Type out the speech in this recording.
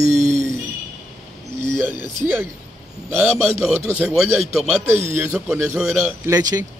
Y así, nada más nosotros cebolla y tomate y eso, con eso era... Leche.